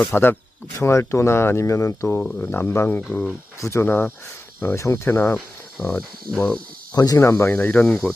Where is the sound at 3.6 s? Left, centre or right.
Left.